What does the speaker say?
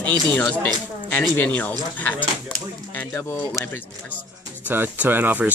Anything, you know, is big. And even, you know, hat. And double Lampent's Mirrors. To end off.